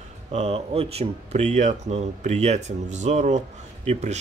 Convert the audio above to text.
Очень приятен взору и.